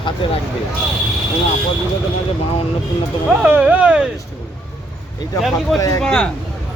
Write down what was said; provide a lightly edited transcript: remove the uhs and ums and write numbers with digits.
হাতে রাখবে, কোনো আপদ বিপদের মাঝে মা অন্নপূর্ণা তোমার এইটা সপ্তাহে একদিন।